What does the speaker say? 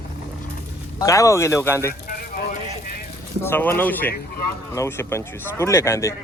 काय भाव गेले हो कांदे? 925, 925. कुठले कांदे?